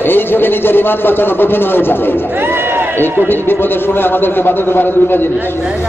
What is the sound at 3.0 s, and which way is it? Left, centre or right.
A man's voice, left.